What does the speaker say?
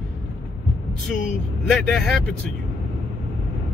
to let that happen to you.